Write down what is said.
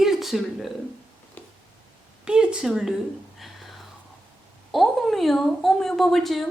Bir türlü olmuyor, olmuyor babacığım.